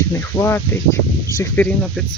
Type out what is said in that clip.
Не хватить. Шиферина.